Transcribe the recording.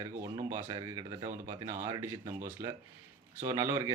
ஆயிருக்கு, ஒன்றும் பாஸ் ஆயிருக்கு. கிட்டத்தட்ட வந்து பார்த்தீங்கன்னா 6 டிஜிட் நம்பர்ஸில். ஸோ நல்ல ஒரு.